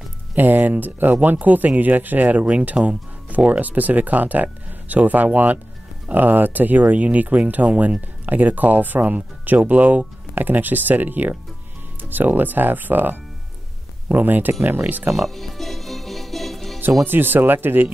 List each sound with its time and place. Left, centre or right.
0.3 s speech: right
15.2 s music: centre
17.0 s speech: right